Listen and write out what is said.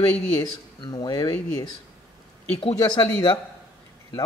Y 10, 9 y 10, y cuya salida, la